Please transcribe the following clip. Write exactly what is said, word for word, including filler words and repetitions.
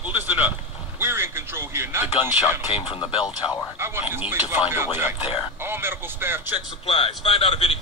Listen up. We're in control here, not The gunshot came from the bell tower. I I want this place need to find a way up there. All medical staff check supplies. Find out if any.